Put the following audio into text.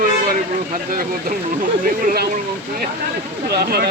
ఇప్పుడు మేము రాముడు.